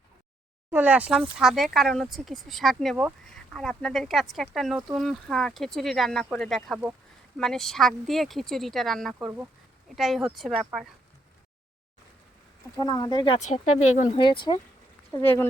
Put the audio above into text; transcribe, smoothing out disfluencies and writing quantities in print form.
চলে আসলাম ছাদে, কারণ হচ্ছে কিছু শাক নেব। আর আপনাদেরকে আজকে একটা নতুন খিচুড়ি রান্না করে দেখাবো, মানে শাক দিয়ে খিচুড়িটা রান্না করব, এটাই হচ্ছে ব্যাপার। এখন আমাদের গাছে একটা বেগুন হয়েছে, তো বেগুন।